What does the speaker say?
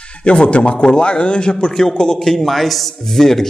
Eu vou ter uma cor laranja porque eu coloquei mais verde.